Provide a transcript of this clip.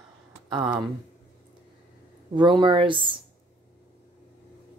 Rumors.